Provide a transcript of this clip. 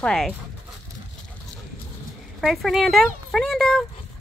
Play. Right, Fernando? Fernando!